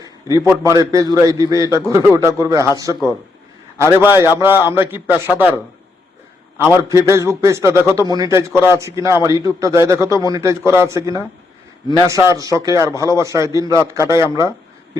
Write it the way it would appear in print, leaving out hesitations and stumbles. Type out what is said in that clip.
Report মারে, page উড়াই দিবে, এটা করবে ওটা করবে, হাস্যকর। আরে ভাই, আমরা কি পেশাদার? আমার ফেসবুক পেজটা দেখো তো মনিটাইজ করা আছে কিনা, আমার ইউটিউবটা যাই দেখো তো মনিটাইজ করা আছে কিনা। নেশার শখে আর ভালোবাসায় দিনরাত কাটাই আমরা।